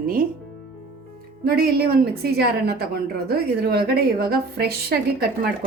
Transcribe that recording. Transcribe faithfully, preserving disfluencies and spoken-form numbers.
ನೋಡಿ, ಇಲ್ಲಿ ಒಂದು ಮಿಕ್ಸಿ ಜಾರನ್ನು ತಗೊಂಡಿರೋದು. ಇದ್ರ ಒಳಗಡೆ ಇವಾಗ ಫ್ರೆಶ್ ಆಗಿ ಕಟ್ ಮಾಡ್ಕೊಂಡು.